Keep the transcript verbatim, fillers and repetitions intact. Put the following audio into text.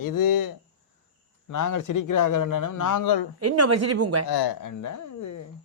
இது நாங்கள் சிரிக்கிறார்கள் நாங்கள் என்ன சிரிப்புங்க? என்ன இது?